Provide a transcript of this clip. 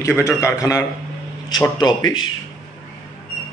Incubator কারখানার ছোট্ট office.